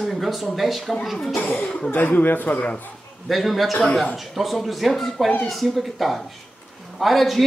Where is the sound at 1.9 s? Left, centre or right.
Left.